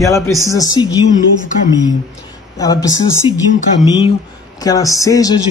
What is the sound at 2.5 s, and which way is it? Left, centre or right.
Speech, centre.